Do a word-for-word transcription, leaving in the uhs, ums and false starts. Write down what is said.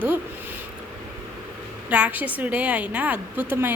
రాక్షసుడే అయినా అద్భుతమైన.